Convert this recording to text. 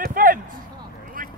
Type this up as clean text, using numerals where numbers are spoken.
Defense!